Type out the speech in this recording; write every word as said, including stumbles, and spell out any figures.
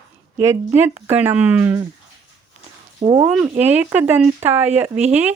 ಯಜ್ಞದ್ಗಣಂ. ಓಂ ಏಕದಂತಾಯ ವಿಹೇ.